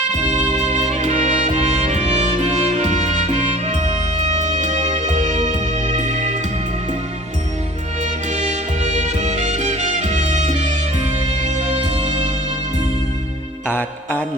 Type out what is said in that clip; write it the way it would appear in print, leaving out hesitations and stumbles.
อัดอั้น